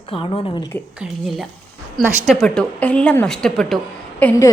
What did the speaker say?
കാണുവാൻ അവനക്ക് കഴിഞ്ഞില്ല. നഷ്ടപ്പെട്ടു, എല്ലാം നഷ്ടപ്പെട്ടു. എന്റെ.